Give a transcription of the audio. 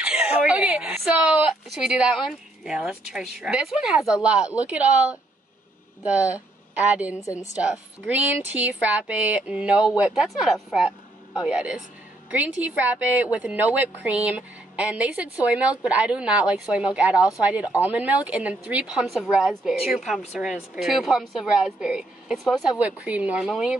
Oh, yeah. Okay, so should we do that one? Yeah, let's try Shrek. This one has a lot. Look at all the add-ins and stuff. Green tea frappe, no whip. That's not a frappe. Oh yeah, it is. Green tea frappe with no whipped cream. And they said soy milk, but I do not like soy milk at all, so I did almond milk and then 3 pumps of raspberry. 2 pumps of raspberry. 2 pumps of raspberry. It's supposed to have whipped cream normally.